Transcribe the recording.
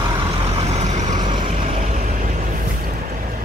(no speech)